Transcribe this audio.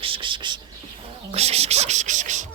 Кш, кш, кш. Кш, кш, кш, кш, кш, кш.